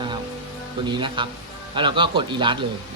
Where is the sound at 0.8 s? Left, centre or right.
Centre.